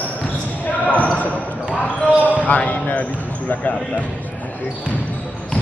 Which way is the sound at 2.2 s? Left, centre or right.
Left.